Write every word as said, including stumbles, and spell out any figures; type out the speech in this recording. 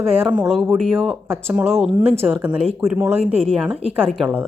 വേറെ മുളക് പൊടിയോ പച്ചമുളകോ ഒന്നും ചേർക്കുന്നില്ല. ഈ കുരുമുളകിന്റെ എരിയാണ് ഈ കറിക്കുള്ളത്.